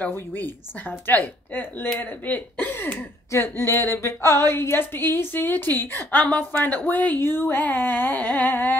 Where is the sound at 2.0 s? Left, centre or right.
Left.